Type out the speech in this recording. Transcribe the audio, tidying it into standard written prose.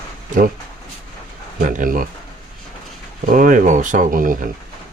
เอ้า นั่นเห็นบ่ โอ้ยเว้าเศร้าคนหนึ่งหั่น